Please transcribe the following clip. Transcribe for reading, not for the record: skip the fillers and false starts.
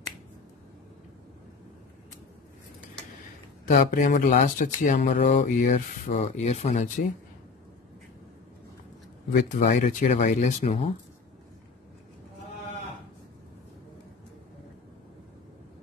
ତାପରେ ଆମର ଲାଷ୍ଟ ଅଛି ଆମର ଇୟରଫୋନ୍ ଅଛି ୱିଥ୍ ୱାଇର୍ ଅଛି, ଏଇଟା ୱାଇରଲେସ୍ ନୁହଁ।